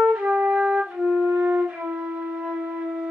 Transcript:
(no speech)